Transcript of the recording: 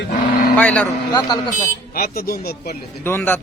पहिला रो. दाताला कसं आहे? आता दोन दात पडले. दोन दात.